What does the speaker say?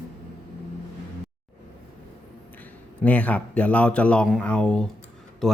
นี่ครับ เดี๋ยวเราจะลองเอาตัว